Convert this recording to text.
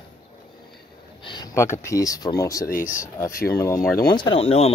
Buck a piece for most of these. A few of them are a little more. The ones I don't know, I'm